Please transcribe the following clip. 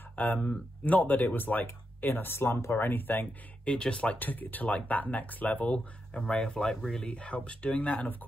Not that it was like in a slump or anything, it just like took it to like that next level, and Ray of Light really helped doing that. And of